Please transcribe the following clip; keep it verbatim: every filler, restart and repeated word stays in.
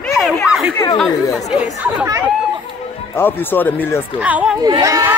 Media skills. I hope you saw the media skills. Yeah.